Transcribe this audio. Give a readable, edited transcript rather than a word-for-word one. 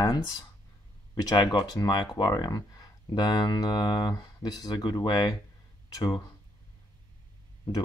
Plants, which I got in my aquarium, then this is a good way to do.